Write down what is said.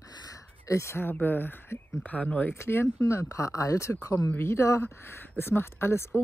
Ich habe ein paar neue Klienten, ein paar alte kommen wieder. Es macht alles